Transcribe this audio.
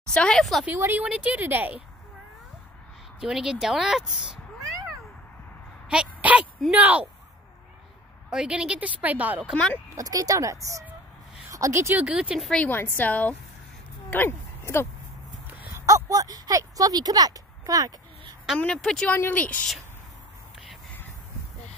So hey Fluffy, what do you want to do today? Do you want to get donuts? Hey, hey, no! Or are you going to get the spray bottle? Come on, let's get donuts. I'll get you a gluten-free one, so come on, let's go. Oh, what? Hey, Fluffy, come back, come back. I'm going to put you on your leash.